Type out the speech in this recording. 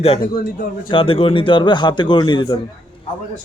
দেখেন, কাঁধে করে নিতে পারবে, হাতে করে নিয়ে যেতে পারবে। আবার।